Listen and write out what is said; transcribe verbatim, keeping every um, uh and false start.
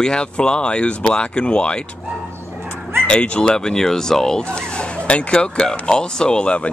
We have Fly, who's black and white, age eleven years old, and Coco, also eleven.